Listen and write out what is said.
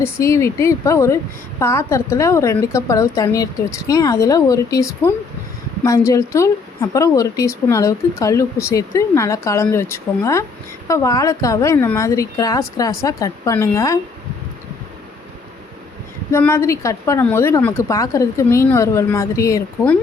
சீவிட்டு இப்போ ஒரு பாத்திரத்தில் ஒரு 2 கப் அளவு தண்ணி எடுத்து வச்சுருக்கேன். அதில் 1 டீஸ்பூன் மஞ்சள் தூள், அப்புறம் 1 டீஸ்பூன் அளவுக்கு கல் உப்பு சேர்த்து நல்லா கலந்து வச்சுக்கோங்க. இப்போ வாழைக்காவை இந்த மாதிரி கிராஸ் கிராஸாக கட் பண்ணுங்கள். இந்த மாதிரி கட் பண்ணும்போது நமக்கு பார்க்குறதுக்கு மீன் வறுவல் மாதிரியே இருக்கும்.